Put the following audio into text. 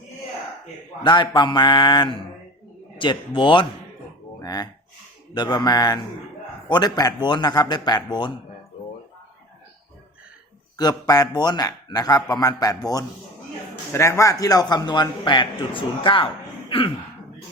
ได้ประมาณ 7 โวลต์นะ โดยประมาณ โอ้ได้ 8 โวลต์นะครับ ได้ 8 โวลต์ เกือบ 8 โวลต์น่ะนะครับ ประมาณ 8 โวลต์ แสดงว่าที่เราคำนวณ 8.09